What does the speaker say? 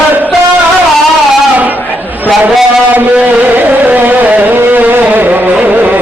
సదా.